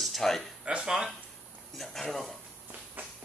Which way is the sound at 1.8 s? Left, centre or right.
Centre.